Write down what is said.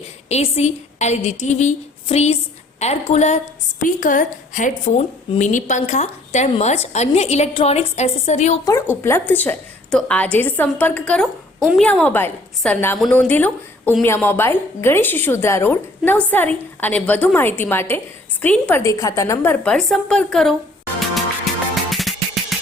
AC, LED TV, fridge, air cooler, speaker, headphone, mini પંખા તેમજ અન્ય ઇલેક્ટ્રોનિક્સ એસેસરીઓ પણ ઉપલબ્ધ છે. તો આજે જ સંપર્ક કરો ઉમિયા મોબાઈલ. સરનામું નોંધી લો: ઉમિયા મોબાઈલ, ગણેશ સિસોદરા રોડ, નવસારી. અને વધુ માહિતી માટે સ્ક્રીન પર દેખાતા નંબર પર સંપર્ક કરો.